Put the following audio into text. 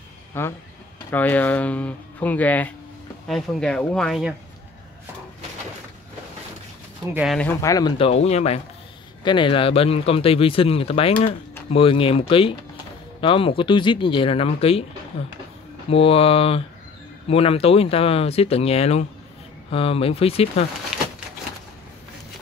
Đó. Rồi phân gà, đây phân gà ủ hoai nha. Phân gà này không phải là mình tự ủ nha các bạn. Cái này là bên công ty vi sinh người ta bán á, 10.000 một ký. Đó, một cái túi zip như vậy là 5 ký. Mua 5 túi người ta ship tận nhà luôn, miễn phí ship ha.